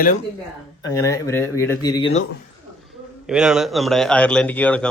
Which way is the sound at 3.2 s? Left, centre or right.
Centre.